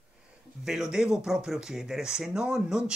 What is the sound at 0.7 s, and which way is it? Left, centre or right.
Speech, centre.